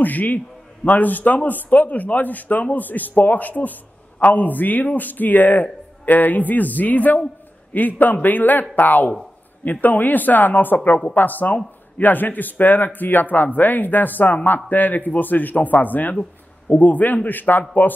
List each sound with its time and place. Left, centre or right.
0.0 s a man's voice: left